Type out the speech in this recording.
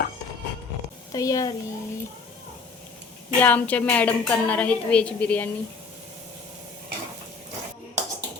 तयारी. या आमच्या मॅडम करणार आहेत व्हेज बिर्याणी.